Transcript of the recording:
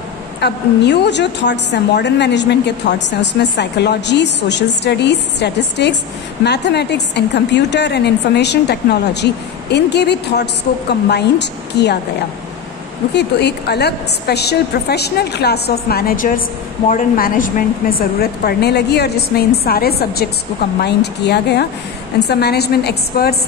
अब न्यू जो थॉट्स हैं, मॉडर्न मैनेजमेंट के थॉट्स हैं, उसमें psychology, social studies, statistics, mathematics and computer and information technology, इनके भी थॉट्स को कंबाइंड किया गया। ओके, तो एक अलग special professional class of managers modern management में ज़रूरत पड़ने लगी और जिसमें इन सारे सब्जेक्ट्स को कंबाइंड किया गया। And some management experts.